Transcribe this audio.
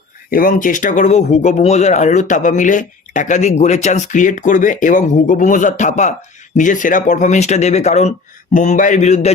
এবং চেষ্টা করব হুগো বুমোস আর অনিরুদ্ধ থাপা মিলে একাধিক গোলের চান্স ক্রিয়েট করবে এবং হুগো বুমোস আর থাপা নিজের সেরা পারফরমেন্সটা দেবে, কারণ মুম্বাইয়ের বিরুদ্ধে।